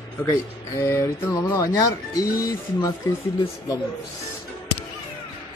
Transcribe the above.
Ok, ahorita nos vamos a bañar y sin más que decirles, vámonos.